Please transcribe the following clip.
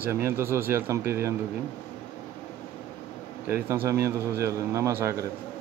Distanciamiento social están pidiendo aquí. ¿Qué distanciamiento social? Una masacre.